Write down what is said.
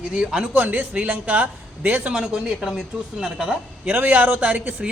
ఇది అనుకోండి శ్రీలంక దేశం అనుకోండి. ఇక్కడ మీరు చూస్తున్నారు కదా, 26వ తారీఖు.